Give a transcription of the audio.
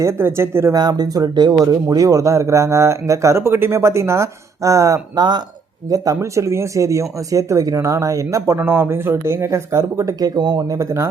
சேர்த்து வச்சே தருவேன் அப்படின்னு சொல்லிட்டு ஒரு முடிவோடு தான் இருக்கிறாங்க. இங்கே கருப்பு கட்டியுமே பார்த்தீங்கன்னா நான் இங்கே தமிழ் செல்வியும் சேதியும் சேர்த்து வைக்கணும்னா நான் என்ன பண்ணணும் அப்படின்னு சொல்லிட்டு எங்கள் கருப்பு கட்டு கேட்கவும் உடனே பார்த்தீங்கன்னா.